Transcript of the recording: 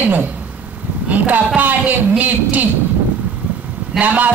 Mkapande miti na.